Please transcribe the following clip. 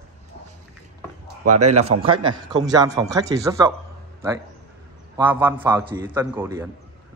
Và đây là phòng khách này, không gian phòng khách thì rất rộng. Đấy, hoa văn phào chỉ tân cổ điển.